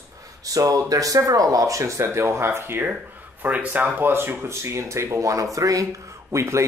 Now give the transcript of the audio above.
So there's several options that they'll have here. For example, as you could see in table 103, we place